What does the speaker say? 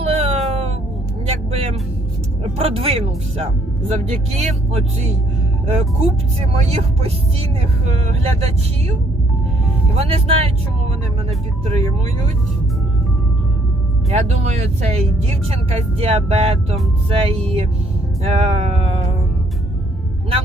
Якби продвинувся завдяки оцій купці моїх постійних глядачів. І вони знають, чому вони мене підтримують. Я думаю, це і дівчинка з діабетом, це і нам.